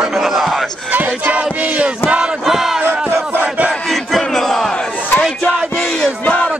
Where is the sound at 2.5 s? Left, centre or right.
Centre.